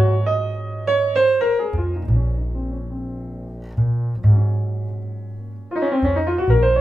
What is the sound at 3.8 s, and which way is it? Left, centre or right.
Double bass, centre.